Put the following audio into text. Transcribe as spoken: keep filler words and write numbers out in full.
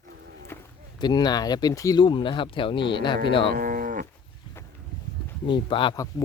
เป็นหนาจะเป็นที่ลุ่มนะครับ แถวนี้นะครับพี่น้อง มีปลาผัก